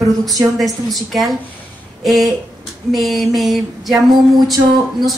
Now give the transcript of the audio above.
Producción de este musical. Me llamó mucho, no.